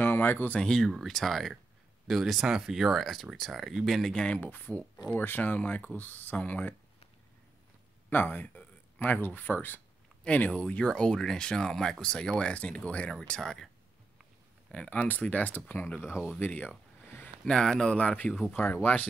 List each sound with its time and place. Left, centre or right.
0.0 s speech: left
0.6 s speech: centre
4.4 s speech: left
8.1 s speech: left
13.4 s speech: centre
14.7 s speech: centre; by 16.3 s left
16.3 s a sound: left
17.5 s speech: centre